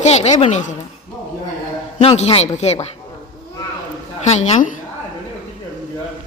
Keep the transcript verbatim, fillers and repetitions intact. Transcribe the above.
แขกได้บ่นี่ใช่ปะ น้องขี้ให้บ่แขกว่ะ ให้หยัง